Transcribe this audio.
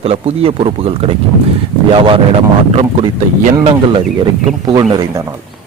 புதிய பொறுப்புகள் கிடைக்கும். வியாபார இடமாற்றம் குறித்த எண்ணங்கள் அதிகரிக்கும். புகழ் நிறைந்த நாள்.